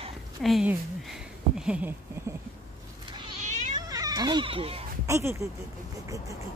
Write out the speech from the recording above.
아이고. 아이고야. 아이고, 아이고, 아이고, 아이고, 아이고.